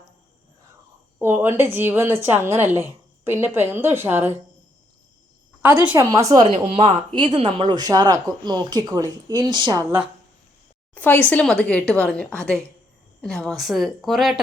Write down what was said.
ഓന്റെ ജീവൻ എന്ന് വെച്ചാൽ അങ്ങനല്ലേ, പിന്നെ ഇപ്പം എന്ത് ഉഷാറ്. അതിൽ ഷമ്മാസ് പറഞ്ഞു, ഉമ്മ ഇത് നമ്മൾ ഉഷാറാക്കും, നോക്കിക്കോളി ഇൻഷാല്ല. ഫൈസലും അത് കേട്ട് പറഞ്ഞു, അതെ നവാസ് കുറേ.